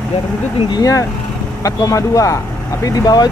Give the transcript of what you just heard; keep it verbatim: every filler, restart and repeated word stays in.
Di atas itu tingginya empat koma dua, tapi di bawah.